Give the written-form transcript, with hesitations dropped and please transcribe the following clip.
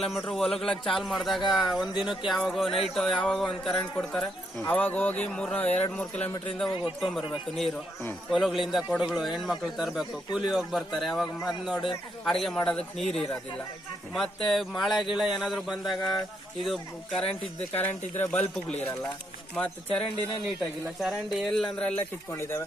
Kilometre ಹೊಲಗಳಿಗೆ ಚಾಲ್ ಮಾಡಿದಾಗ ಒಂದ್ ದಿನಕ್ಕೆ ಯಾವಾಗ ನೈಟ್ ಯಾವಾಗ ಒಂದ್ ಕರೆಂಟ್ ಕೊಡ್ತಾರೆ, ಅವಾಗ ಹೋಗಿ 2-3 ಕಿಲೋಮೀಟರ್ ಇಂದ ಹೋಗಿ ಹೊತ್ಕೊಂಡ್ ಬರ್ಬೇಕು ನೀರು. ಹೊಲಗಳಿಂದ ಕೊಡಗಳು ಹೆಣ್ಮಕ್ಳು ತರಬೇಕು, ಕೂಲಿ ಹೋಗಿ ಬರ್ತಾರೆ. ಅವಾಗ ಮದ್ ನೋಡಿ ಅಡಿಗೆ ಮಾಡೋದಕ್ಕೆ ನೀರ್ ಇರೋದಿಲ್ಲ. ಮತ್ತೆ ಮಳೆ ಗಿಳೆ ಏನಾದ್ರು ಬಂದಾಗ ಇದು ಕರೆಂಟ್ ಇದ್ರೆ ಬಲ್ಬ್ಗಳು ಇರಲ್ಲ. ಮತ್ತೆ ಚರಂಡಿನೇ ನೀಟಾಗಿಲ್ಲ, ಚರಂಡಿ ಎಲ್ಲಂದ್ರೆ ಎಲ್ಲ ಕಿತ್ಕೊಂಡಿದ್ದಾವೆ.